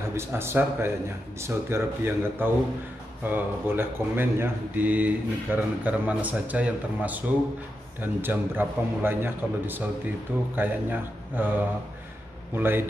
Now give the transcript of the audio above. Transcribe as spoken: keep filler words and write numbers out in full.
Habis asar kayaknya di Saudi Arabia, nggak tahu, uh, boleh komen ya di negara-negara mana saja yang termasuk dan jam berapa mulainya. Kalau di Saudi itu kayaknya uh, mulai.